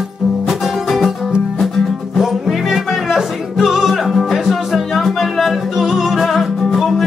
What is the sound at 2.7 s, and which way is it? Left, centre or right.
Music, centre.